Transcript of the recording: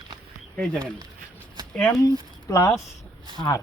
এই দেখেন, M plus আর।